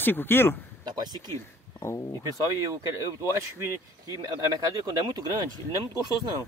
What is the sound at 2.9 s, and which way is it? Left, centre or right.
Speech, right.